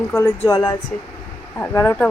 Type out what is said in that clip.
কলের জল আছে। 11টা।